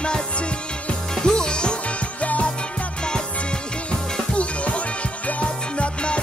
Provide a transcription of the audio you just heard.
My sea. That's not my sea. That's not my.